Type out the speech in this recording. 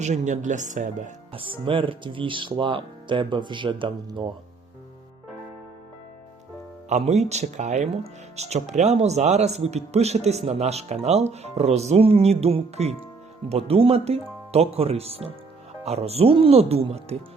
Для себе, а смерть війшла у тебе вже давно. А ми чекаємо, що прямо зараз ви підпишетесь на наш канал «Розумні думки», бо думати то корисно, а розумно думати.